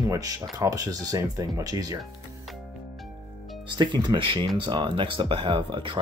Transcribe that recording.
Which accomplishes the same thing much easier. Sticking to machines, next up I have a